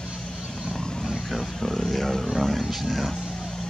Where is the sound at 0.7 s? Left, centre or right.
Left.